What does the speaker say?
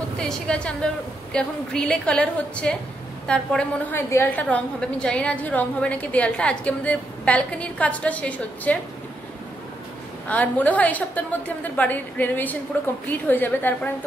করতে এসে গেছে। আমরা এখন গ্রিলে কালার হচ্ছে, তারপরে মনে হয় দেয়ালটা রং হবে। আমি জানি না আজকে রং হবে নাকি দেয়ালটা। আজকে আমাদের ব্যালকনির কাজটা শেষ হচ্ছে, আর মনে হয় এই সপ্তাহের মধ্যে আমাদের বাড়ির রেনোভেশন পুরো কমপ্লিট হয়ে যাবে। তারপরে আমি।